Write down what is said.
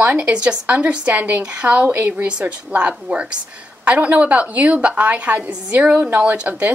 One is just understanding how a research lab works. I don't know about you, but I had zero knowledge of this.